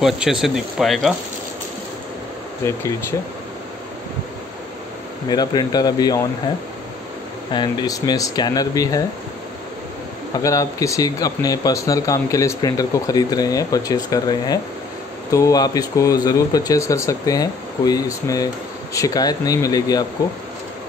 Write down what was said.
अच्छे से दिख पाएगा, देख लीजिए। मेरा प्रिंटर अभी ऑन है एंड इसमें स्कैनर भी है। अगर आप किसी अपने पर्सनल काम के लिए इस प्रिंटर को ख़रीद रहे हैं, परचेज़ कर रहे हैं, तो आप इसको ज़रूर परचेज़ कर सकते हैं, कोई इसमें शिकायत नहीं मिलेगी आपको।